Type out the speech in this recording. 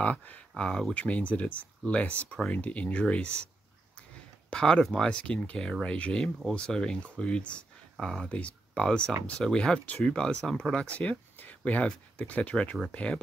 Which means that it's less prone to injuries. Part of my skincare regime also includes these balsams. So we have two balsam products here. We have the Clethra Repair